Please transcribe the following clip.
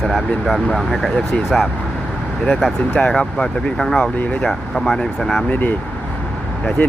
สนามบินดอนเมืองให้กับ FC ทราบ จะได้ตัดสินใจครับว่าจะวิ่งข้างนอกดีหรือจะเข้ามาในสนามนี้ดี แต่ที่